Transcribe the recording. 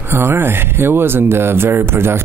Alright, it wasn't a very productive.